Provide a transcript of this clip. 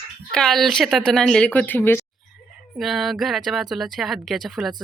काल शेतातून आणलेली कोथिंबीर. घराच्या बाजूलाच हे हादग्याच्या फुलाचं.